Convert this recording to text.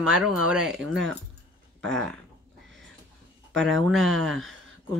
Llamaron ahora para una.